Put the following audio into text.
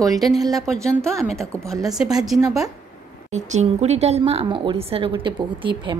Golden ହେଲା ପର୍ଯ୍ୟନ୍ତ ଆମେ ତାକୁ ଭଲସେ ଭାଜି ନେବା। ଏ ଚିଙ୍ଗୁଡ଼ି ଡାଲମା ଆମ ଓଡ଼ିଶାର ଗୋଟେ ବହୁତ ହି ଫେମସ୍।